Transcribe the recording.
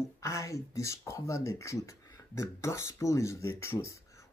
I discover the truth? The gospel is the truth.